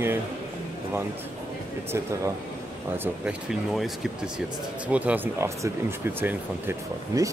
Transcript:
Wand etc. Also recht viel Neues gibt es jetzt 2018 im Speziellen von Thetford nicht.